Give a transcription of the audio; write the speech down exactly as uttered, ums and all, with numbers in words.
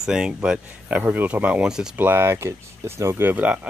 Think, but I've heard people talk about once it's black, it's it's no good. But I,